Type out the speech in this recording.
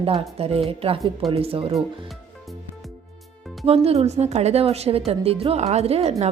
ಹಾಕ್ತಾರೆ ಟ್ರಾಫಿಕ್ ಪೊಲೀಸವರು. ಒಂದು ರೂಲ್ಸ್ನ ಕಳೆದ ವರ್ಷವೇ ತಂದಿದ್ರು, ಆದರೆ.